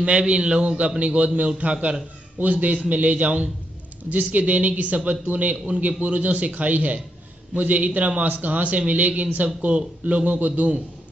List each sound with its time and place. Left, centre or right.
0.0 s a man's voice: right